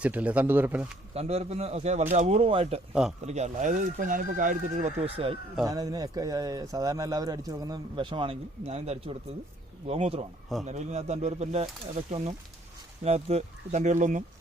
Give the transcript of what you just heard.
തണ്ടുതുരപ്പന്? തണ്ടുതുരപ്പന് ഒക്കെ വളരെ അപൂർവമായിട്ട് തളിക്കാറില്ല. അതായത് ഇപ്പോൾ ഞാനിപ്പോൾ കായെടുത്തിട്ട് ഒരു 10 ദിവസമായി. ഞാനതിനെ സാധാരണ എല്ലാവരും അടിച്ചു കൊടുക്കുന്ന വിഷമാണെങ്കിൽ ഞാനിത് അടിച്ചു കൊടുത്തത് ഗോമൂത്രമാണ്. നിലവിൽ ഇതിനകത്ത് തണ്ടുതുരപ്പന്റെ എഫക്റ്റ് ഒന്നും ഇതിനകത്ത് തണ്ടുകളിലൊന്നും.